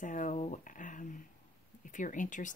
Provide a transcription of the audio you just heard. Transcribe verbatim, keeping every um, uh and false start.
So um, if you're interested.